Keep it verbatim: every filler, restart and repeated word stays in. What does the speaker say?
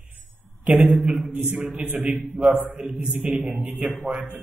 Candidate will be disability, যদি কিবা physically handicap হয়।